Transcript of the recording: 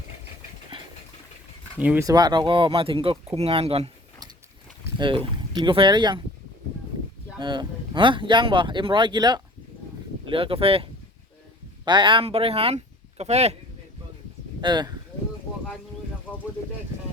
นี่วิศวะเราก็มาถึงก็คุมงานก่อน เออ กินกาแฟได้ยัง เออ ฮะ ยังบ่ เอ็มร้อยกินแล้ว เหลือกาแฟ ไปอามบริหารกาแฟ เออ เออ พวกอันนี้เราก็บ่ได้